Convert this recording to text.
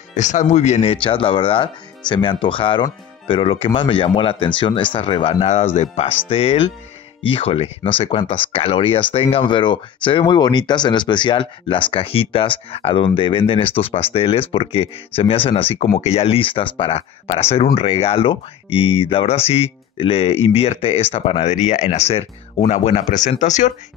Están muy bien hechas, la verdad, se me antojaron, pero lo que más me llamó la atención, estas rebanadas de pastel. Híjole, no sé cuántas calorías tengan, pero se ven muy bonitas, en especial las cajitas a donde venden estos pasteles, porque se me hacen así como que ya listas para hacer un regalo, y la verdad sí le invierte esta panadería en hacer una buena presentación.